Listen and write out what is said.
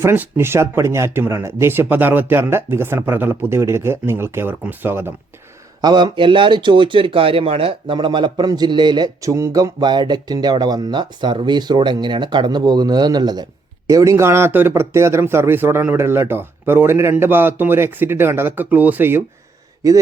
Friends, Nishad പടിഞ്ഞാറ്റുമുറാണ്. ദേശീയപാത 66-ന്റെ വികസന പ്രവർത്തനമുള്ള പുതിയ വീഡിയോയിലേക്ക് നിങ്ങൾക്ക് ഏവർക്കും സ്വാഗതം. അപ്പം എല്ലാവരും ചോദിച്ചൊരു കാര്യമാണ്, നമ്മുടെ മലപ്പുറം ജില്ലയിലെ ചുങ്കം വയഡക്റ്റിന്റെ അവിടെ വന്ന സർവീസ് റോഡ് എങ്ങനെയാണ് കടന്നു പോകുന്നത് എന്നുള്ളത്. എവിടെയും കാണാത്ത ഒരു പ്രത്യേകതരം സർവീസ് റോഡാണ് ഇവിടെ ഉള്ളത് കേട്ടോ. ഇപ്പോൾ റോഡിന്റെ രണ്ട് ഭാഗത്തും ഒരു എക്സിറ്റ് ഇട്ട് കണ്ടു, അതൊക്കെ ക്ലോസ് ചെയ്യും. ഇത്.